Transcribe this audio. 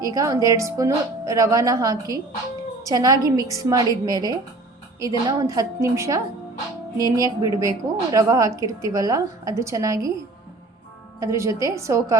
ಈಗ ಒಂದೆರಡು ಸ್ಪೂನು ರವಾನ ಹಾಕಿ ಚೆನ್ನಾಗಿ ಮಿಕ್ಸ್ ಮಾಡಿದ ಮೇಲೆ ಇದನ್ನು ಒಂದು 10 ನಿಮಿಷ ನೆನೆಯಕ್ಕೆ ಬಿಡಬೇಕು. ರವೆ ಹಾಕಿರ್ತೀವಲ್ಲ, ಅದು ಚೆನ್ನಾಗಿ ಅದ್ರ ಜೊತೆ ಸೋಕ್.